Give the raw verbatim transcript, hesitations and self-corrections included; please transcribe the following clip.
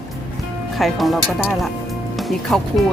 ไข่ของเราก็ได้ละ นี่ข้าวคั่ว